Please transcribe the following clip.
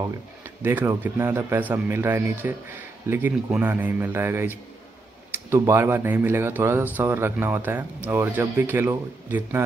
देख रहे हो कितना ज़्यादा पैसा मिल रहा है नीचे, लेकिन गुना नहीं मिल रहा है गाइज। तो बार बार नहीं मिलेगा, थोड़ा सा सब्र रखना होता है। और जब भी खेलो जितना।